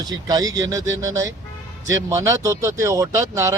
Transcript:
काही घेणं देणं नाही. जे मनात होतं ते होतात. नारायण.